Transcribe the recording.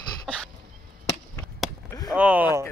Oh.